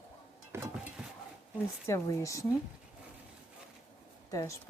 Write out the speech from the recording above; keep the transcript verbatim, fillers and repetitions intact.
Листя вишні теж.